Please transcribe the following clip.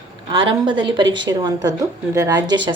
ಆರಂಭದಲ್ಲಿ ಪರೀಕ್ಷೆ ಇರುವಂಥದ್ದು ಅಂದರೆ ರಾಜ್ಯಶಾಸ್ತ್ರ.